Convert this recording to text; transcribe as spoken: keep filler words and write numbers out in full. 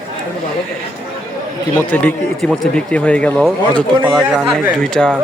ইতিমধ্যে বিক্রি ইতিমধ্যে বিক্রি হয়ে গেল হজরতপাড়া গ্রামে দুইটা।